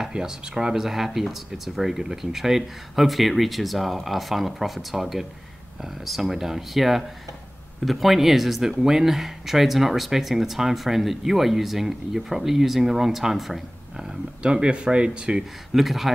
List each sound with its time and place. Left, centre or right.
0.0 s speech: centre
14.0 s speech: right
15.7 s speech: centre